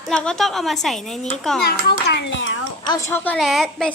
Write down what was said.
เราก็ต้องเอามาใส่ในนี้ก่อน เข้ากันแล้ว เอาช็อกโกแลตไป